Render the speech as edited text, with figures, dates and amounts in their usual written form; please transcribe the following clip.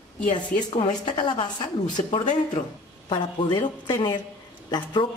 Y así es como esta calabaza luce por dentro. Para poder obtener las propias.